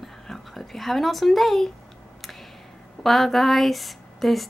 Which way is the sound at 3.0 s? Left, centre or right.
Centre.